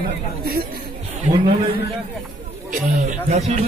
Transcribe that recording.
अननानै गासैबो।